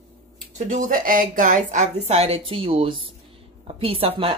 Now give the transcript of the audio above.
To do the egg, guys, I've decided to use a piece of my